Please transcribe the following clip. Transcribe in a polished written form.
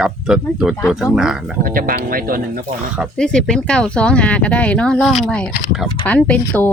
จับตัวทั้งหน้านะ เขาจะบังไว้ตัวหนึ่งนะพ่อเนาะ ครับ หรือสิเป็น925ก็ได้เนาะล่องไว้ ครับ ฝันเป็นโต